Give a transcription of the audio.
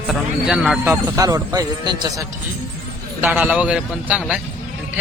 मित्रांनो, ज्यांना टॉपचा कालवड पाहिजे त्यांच्यासाठी धाडाला वगैरे पण चांगला आहे.